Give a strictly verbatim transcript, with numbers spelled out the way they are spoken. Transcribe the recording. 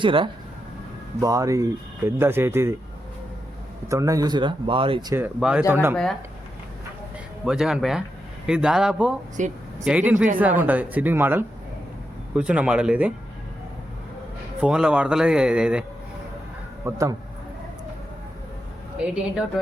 చూసిరా, భారీ పెద్ద చేతి ఇది. ఈ తొండం చూసిరా, భారీ చే- భారీ తొండం. బొజ్జ కనిపోయా. ఇది దాదాపు ఎయిటీన్ ఫీట్స్ దాకా ఉంటుంది. సిట్టింగ్ మోడల్, కూర్చున్న మోడల్ ఇది. ఫోన్లో వాడతలేదు ఇది ఇది మొత్తం. Eighteen to.